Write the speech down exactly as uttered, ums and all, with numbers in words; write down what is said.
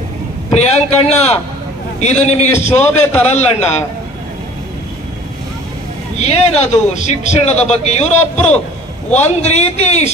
ಪ್ರಿಯಾಂಕಣ್ಣ, ಇದು ನಿಮಗೆ ಶೋಭೆ ತರಲ್ಲಣ್ಣ. ಏನದು ಶಿಕ್ಷಣದ ಬಗ್ಗೆ ಇವರೊಬ್ರು ಒಂದ್ ರೀತಿ.